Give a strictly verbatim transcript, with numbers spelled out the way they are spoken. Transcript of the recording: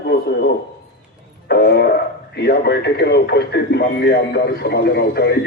भोसले हो. अ, या बैठकीला उपस्थित माननीय आमदार समाधान आवताडे.